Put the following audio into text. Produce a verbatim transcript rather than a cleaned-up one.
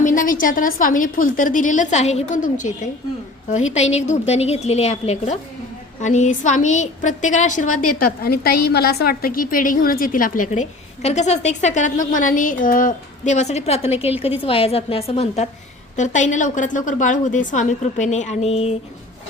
स्वामींना विचारताना स्वामींनी फुल तर दिलेलंच आहे. हे पण तुमच्या इथे आहे. अ, ही ताईने एक धूपदाणी घेतलेली आहे आपल्याकडं आणि स्वामी प्रत्येकाला आशीर्वाद देतात. आणि ताई मला असं वाटतं की पेढे घेऊनच येतील आपल्याकडे, कारण कसं असतं, एक सकारात्मक मनाने अ, देवासाठी प्रार्थना केली कधीच वाया जात नाही असं म्हणतात. तर ताईंना लवकरात लवकर बाळ होऊ दे स्वामी कृपेने आणि.